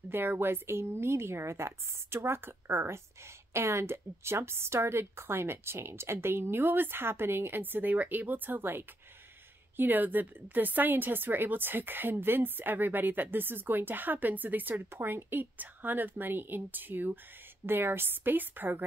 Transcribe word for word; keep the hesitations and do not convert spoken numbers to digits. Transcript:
There was a meteor that struck Earth and jump-started climate change, and they knew it was happening, and so they were able to, like, you know, the, the scientists were able to convince everybody that this was going to happen. So they started pouring a ton of money into their space program.